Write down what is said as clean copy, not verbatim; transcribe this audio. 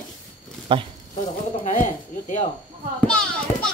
Pais.